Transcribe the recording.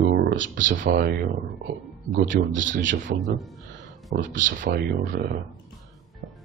Specify your, go to your destination folder or specify your.